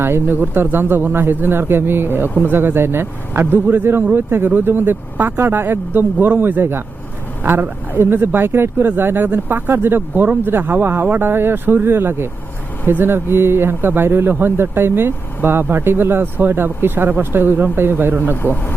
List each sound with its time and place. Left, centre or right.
0.0 s speech: right
18.4 s speech: left